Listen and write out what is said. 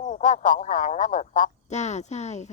มีแค่สองหางนะเบิกทรัพย์ จ้าใช่